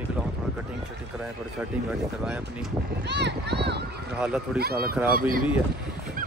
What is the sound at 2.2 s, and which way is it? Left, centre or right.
Speech, centre.